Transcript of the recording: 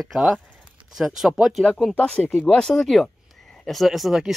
Secar, só pode tirar quando tá seca, igual essas aqui, ó. Essas aqui.